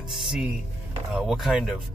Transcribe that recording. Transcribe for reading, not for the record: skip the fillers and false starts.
See what kind of